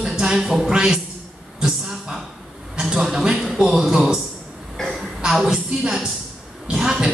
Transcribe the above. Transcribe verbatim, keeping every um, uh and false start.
The time for Christ to suffer and to underwent all those. Uh, we see that he had the